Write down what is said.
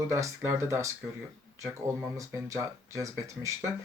Dersliklerde ders görecek olmamız beni cezbetmişti.